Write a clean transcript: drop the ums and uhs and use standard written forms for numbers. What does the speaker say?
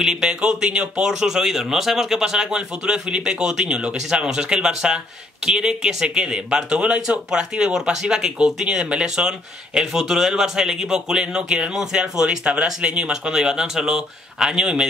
Philippe Coutinho por sus oídos. No sabemos qué pasará con el futuro de Philippe Coutinho. Lo que sí sabemos es que el Barça quiere que se quede. Bartomeu lo ha dicho por activa y por pasiva que Coutinho y Dembélé son el futuro del Barça y el equipo culé no quiere renunciar al futbolista brasileño, y más cuando lleva tan solo año y medio.